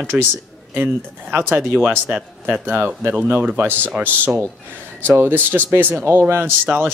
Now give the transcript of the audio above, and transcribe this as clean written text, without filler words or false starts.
Countries in outside the US that Lenovo devices are sold. So this is just basically an all-around stylish.